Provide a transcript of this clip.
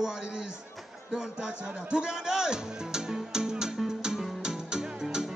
What it is. Don't touch that. Tugende!